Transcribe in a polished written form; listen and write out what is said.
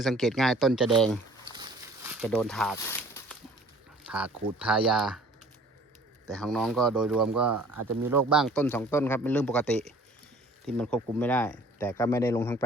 สังเกตง่ายต้นจะแดง จะโดนถาก ขูดทายา แต่ของน้องก็โดยรวมก็อาจจะมีโรคบ้างต้นสองต้นครับเป็นเรื่องปกติ ที่มันควบคุมไม่ได้ แต่ก็ไม่ได้ลงทั้งแปลง